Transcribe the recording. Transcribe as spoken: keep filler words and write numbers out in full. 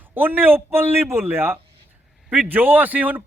اوہنے اوپنلی بولیا وی جو اسیں ہن۔